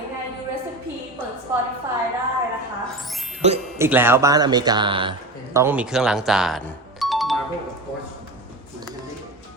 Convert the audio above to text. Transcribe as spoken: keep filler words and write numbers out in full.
ไงดู recipe เปิด Spotify ได้นะคะ เฮ้ยอีกแล้วบ้านอเมริกาต้องมีเครื่องล้างจาน Marble กับ quartz เหมือนกันไหม?